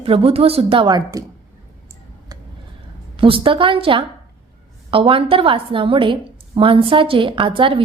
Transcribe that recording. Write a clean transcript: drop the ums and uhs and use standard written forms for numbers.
प्रभुत्वसुद्धा वाढते. पुस्तकांच्या अवांतर वाचनामुळे माणसाचे आचार.